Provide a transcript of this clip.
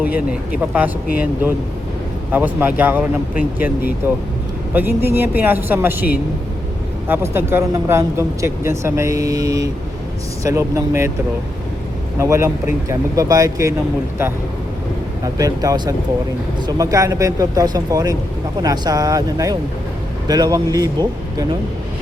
Yan eh. Ipapasok niyo yan doon. Tapos magkakaroon ng print yan dito. Pag hindi niyo yan pinasok sa machine, tapos nagkaroon ng random check dyan sa loob ng metro na walang print yan, magbabayad kayo ng multa na 12,000 forint. So magkano ba yung 12,000 forint? Ako, nasa ano na yun, 2,000, ganun.